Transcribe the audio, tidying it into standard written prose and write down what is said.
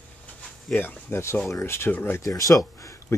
Yeah, that's all there is to it right there. So we